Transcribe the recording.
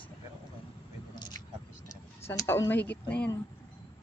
Pero okay, pwede na harvest na. Isang taon mahigit na yan.